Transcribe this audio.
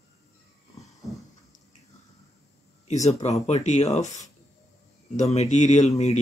Is a property of the material medium.